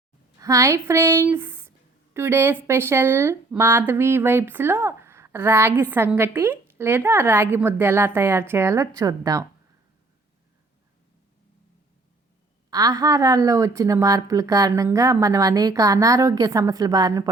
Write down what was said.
Hi friends, today special Madhavi వైబ్స్లో రాగి సంగటి లేదా రాగి ముద్ద ఎలా తయారు చేయాలో చూద్దాం. ఆహారాల్లో వచ్చిన మార్పుల కారణంగా మనం అనేక అనారోగ్య సమస్యల బారిన.